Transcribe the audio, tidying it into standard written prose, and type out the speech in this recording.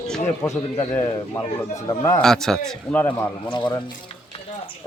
এই যে পরশু দিন কাজে মালগুলো দিছিলাম না? আচ্ছা আচ্ছা। উনারে মাল মনে করেন।